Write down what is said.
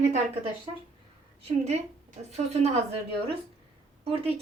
Evet arkadaşlar. Şimdi sosunu hazırlıyoruz. Burada